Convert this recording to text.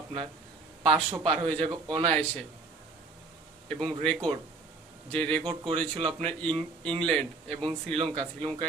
আপনার 500 পার হয়ে যাবে অনায়াসে। এবং রেকর্ড, যে রেকর্ড করেছিল আপনার ইংল্যান্ড এবং শ্রীলঙ্কা।